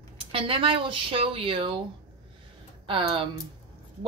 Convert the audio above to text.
And then I will show you what